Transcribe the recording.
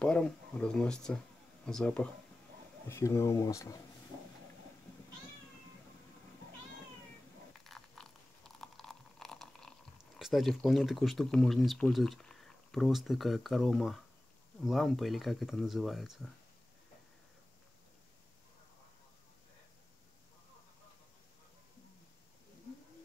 Паром разносится запах эфирного масла. Кстати, вполне такую штуку можно использовать просто как арома лампа, или как это называется.